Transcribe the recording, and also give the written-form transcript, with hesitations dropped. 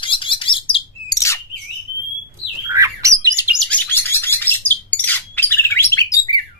(no speech)